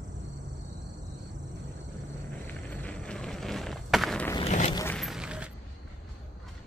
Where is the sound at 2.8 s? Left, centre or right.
Centre.